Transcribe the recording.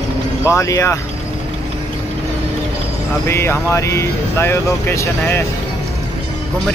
बालिया। अभी हमारी live location है।